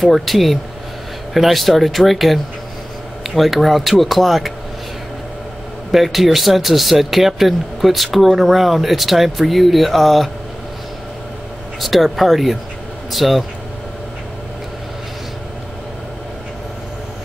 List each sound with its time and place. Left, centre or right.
0.0 s speech: centre
5.9 s speech: centre
11.8 s speech: centre